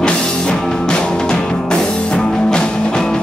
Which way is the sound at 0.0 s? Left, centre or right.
Centre.